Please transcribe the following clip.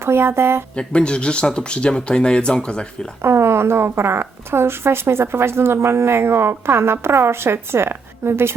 Pojadę. Jak będziesz grzeczna, to przyjdziemy tutaj na jedzonko za chwilę. O, dobra. To już weź mnie zaprowadź do normalnego pana, proszę cię. My byliśmy